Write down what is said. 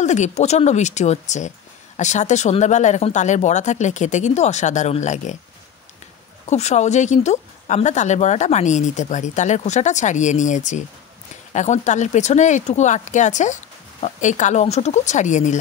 বলতে কি প্রচণ্ড বৃষ্টি হচ্ছে, আর সাথে সন্ধ্যাবেলা এরকম তালের বড়া থাকলে খেতে কিন্তু অসাধারণ লাগে। খুব সহজেই কিন্তু আমরা তালের বড়াটা বানিয়ে নিতে পারি। তালের খোসাটা ছাড়িয়ে নিয়েছি, এখন তালের পেছনে একটুকু আটকে আছে, এই কালো অংশটুকু ছাড়িয়ে নিলাম।